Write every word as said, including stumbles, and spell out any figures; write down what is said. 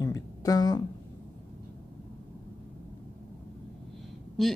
Invitado. Y